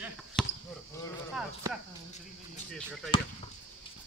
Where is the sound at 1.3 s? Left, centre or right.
Centre.